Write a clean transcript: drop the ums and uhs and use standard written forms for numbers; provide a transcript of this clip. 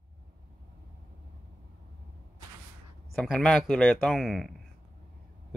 สำคัญมากคือเราจะต้อง